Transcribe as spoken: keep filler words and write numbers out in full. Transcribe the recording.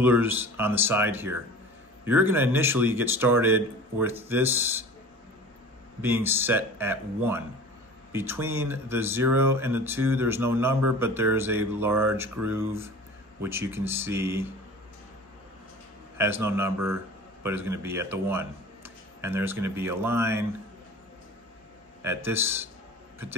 Rulers on the side here. You're gonna initially get started with this being set at one. Between the zero and the two, there's no number, but there's a large groove, which you can see has no number, but is gonna be at the one. And there's gonna be a line at this